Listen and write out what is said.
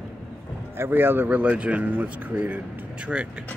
Every other religion was created to trick.